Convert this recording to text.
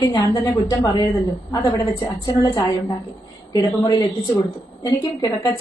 ഞാൻ തന്നെ കുറ്റം പറയരുതല്ലോ. അതവിടെ വെച്ച് അച്ഛനുള്ള ചായ ഉണ്ടാക്കി കിടപ്പുമുറിയിൽ എത്തിച്ചു കൊടുത്തു. എനിക്കും കിടക്ക.